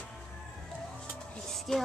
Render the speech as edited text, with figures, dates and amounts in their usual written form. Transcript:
Excuse.